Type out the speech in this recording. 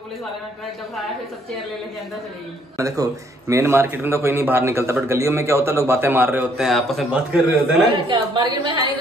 Police वाले ने truck जब आया फिर सब चेयर ले लेके अंदर चली गई। देखो मेन मार्केट में तो कोई नहीं बाहर निकलता, बट गलियों में क्या होता है, लोग बातें मार रहे होते हैं, आपस में बात कर रहे होते हैं ना। मार्केट में है।